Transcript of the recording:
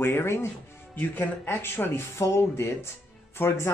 Wearing, you can actually fold it. For example,